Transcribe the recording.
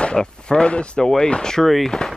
The furthest away tree.